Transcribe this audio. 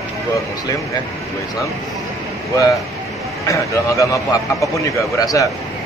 Gue Muslim ya, gue Islam. Gue dalam agama apapun juga gue rasa.